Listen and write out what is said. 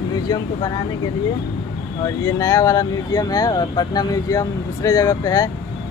Museum को बनाने के लिए। और ये नया वाला म्यूजियम है और पटना म्यूजियम दूसरे जगह पे है।